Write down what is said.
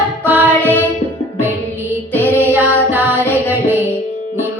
ಚಪ್ಪಾಳೆ. ಬೆಳ್ಳಿ ತೆರೆಯ ತಾರೆಗಳೇ. ನಿಮ್ಮ.